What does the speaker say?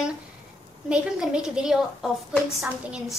Maybe I'm gonna make a video of putting something in.